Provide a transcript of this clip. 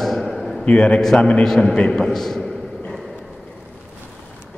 Your examination papers.